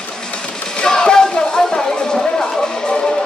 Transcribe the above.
再次安排一个全垒打。